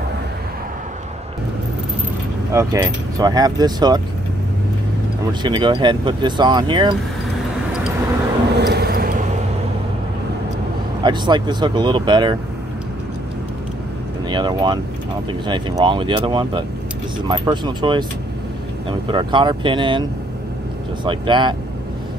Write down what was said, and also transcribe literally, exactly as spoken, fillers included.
Okay, so I have this hook, and we're just gonna go ahead and put this on here. I just like this hook a little better than the other one. I don't think there's anything wrong with the other one, but this is my personal choice. Then we put our cotter pin in, just like that.